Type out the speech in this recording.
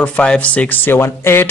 5 6 7 8.